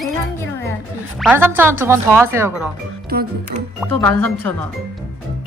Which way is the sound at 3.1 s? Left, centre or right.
Right.